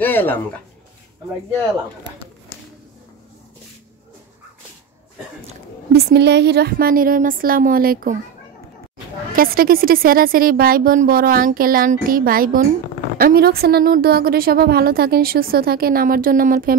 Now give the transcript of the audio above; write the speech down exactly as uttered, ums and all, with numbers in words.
গেলাম গা, আমরা গেলাম গা। বিসমিল্লাহির রহমানির রহিম। আসসালামু আলাইকুম। ক্যাচটা কেচড়ি সেরাসেরি ভাই বোন, বড় আঙ্কেল আন্টি ভাই বোন, আমি রোকসানা নূর। দোয়া করে সবাই ভালো থাকেন, সুস্থ থাকেন। আমার জন্য, আমার।